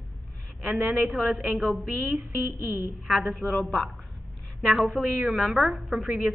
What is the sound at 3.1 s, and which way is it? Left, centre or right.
A woman's voice, centre.